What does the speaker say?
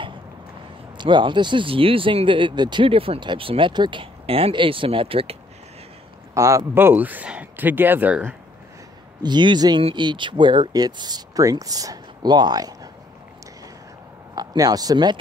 Well, this is using the two different types, symmetric and asymmetric, both together, using each where its strengths lie. Now,